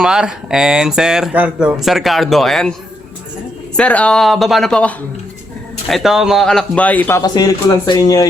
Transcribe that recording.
Mar and Sir Cardo. Sir Cardo, ayan. Sir, baba na po ako. Ito mga kalakbay, ipapasilip ko lang sa inyo.